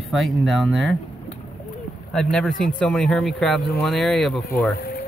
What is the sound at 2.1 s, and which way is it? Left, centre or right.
Speech, centre.